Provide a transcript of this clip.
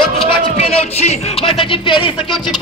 Outros bate pênalti, mas a diferença é que eu te